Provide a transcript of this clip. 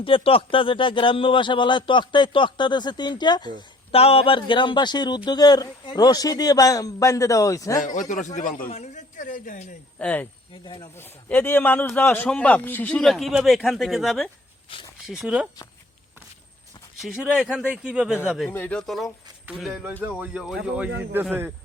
তিনটে তক্তা, যেটা গ্রাম্য ভাষা বলা হয় তক্তায় তক্তা দিয়েছে তিনটা, তাও আবার গ্রামবাসীর উদ্যোগে রশি দিয়ে বাঁধতে দেওয়া হয়েছে। হ্যাঁ? হ্যাঁ, ওই তো রশিদি বান্ধ হয়েছে। এই এ দিয়ে মানুষ যাওয়া সম্ভব? শিশুরা কিভাবে এখান থেকে যাবে? শিশুরা এখান থেকে কিভাবে যাবে? তুমি এইটা তোলো, তুলে লই যাও, ওই ওই ওই ইট দেশে।